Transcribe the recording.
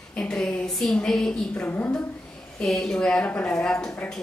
Entre CINDE y Promundo. Le voy a dar la palabra a Abdo para que